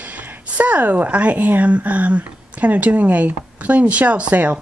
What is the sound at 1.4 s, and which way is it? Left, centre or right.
Speech, right.